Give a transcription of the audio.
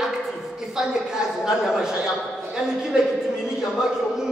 Active, ifanye kazi ndani ya maisha yako, yaani kile kitimiliki ambacho Mungu.